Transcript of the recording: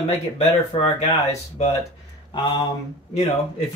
Make it better for our guys. But you know, if